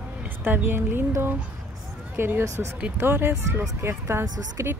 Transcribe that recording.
Está bien lindo, queridos suscriptores, los que están suscritos.